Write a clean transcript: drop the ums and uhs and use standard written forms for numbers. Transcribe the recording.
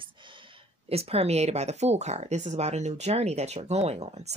Is permeated by the Fool card. This is about a new journey that you're going on.